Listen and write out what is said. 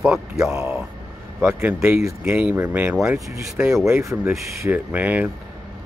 Fuck y'all. Fucking Dazed Gamer, man. Why don't you just stay away from this shit, man?